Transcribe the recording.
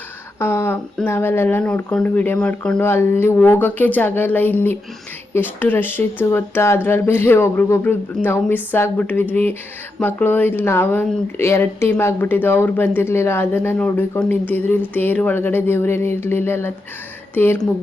ನಾವೆಲ್ಲೆಲ್ಲ ನೋಡಿಕೊಂಡು, ವಿಡಿಯೋ ಮಾಡಿಕೊಂಡು, ಅಲ್ಲಿ ಹೋಗೋಕ್ಕೆ ಜಾಗ ಇಲ್ಲ. ಇಲ್ಲಿ ಎಷ್ಟು ರಶ್ ಇತ್ತು ಗೊತ್ತಾ? ಅದ್ರಲ್ಲಿ ಬೇರೆ ಒಬ್ರಿಗೊಬ್ರು ನಾವು ಮಿಸ್ ಆಗಿಬಿಟ್ವಿದ್ವಿ. ಮಕ್ಕಳು ಇಲ್ಲಿ ನಾವೊಂದು ಎರಡು ಟೀಮ್ ಆಗಿಬಿಟ್ಟಿದ್ದು, ಅವ್ರು ಬಂದಿರಲಿಲ್ಲ. ಅದನ್ನು ನೋಡ್ಕೊಂಡು ನಿಂತಿದ್ರು. ಇಲ್ಲಿ ತೇರು ಒಳಗಡೆ ದೇವ್ರೇನು ಇರಲಿಲ್ಲ, ಎಲ್ಲ ತೇರು.